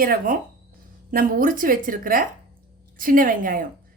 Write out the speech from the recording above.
சீரகம், நம்ம உரித்து வச்சுருக்கிற சின்ன வெங்காயம்.